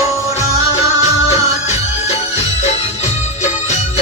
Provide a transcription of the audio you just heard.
રાત.